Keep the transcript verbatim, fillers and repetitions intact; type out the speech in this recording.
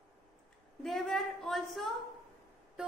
They were also